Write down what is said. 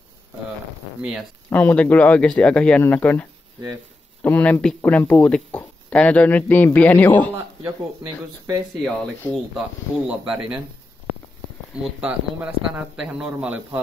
Mies. On muuten kyllä oikeesti aika hienon näköinen. Jep. Tommonen pikkunen puutikku. Tää nyt on nyt niin pieni oo. Olla joku niinku spesiaali kulta, kullanvärinen. Mutta mun mielestä tää näyttää ihan normaalilta.